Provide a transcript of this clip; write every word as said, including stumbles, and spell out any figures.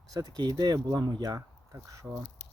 Все-таки ідея була моя, так що.